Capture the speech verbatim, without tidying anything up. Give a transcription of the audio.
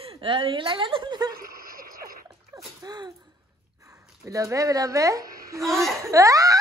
Lagi, lagi. Bilabe, bilabe.